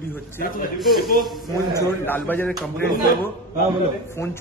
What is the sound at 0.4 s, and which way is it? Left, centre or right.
Speech, left.